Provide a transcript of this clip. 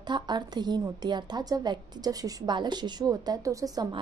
अर्थहीन होती है। अर्थात जब बालक शिशु होता है तो उसे समाज।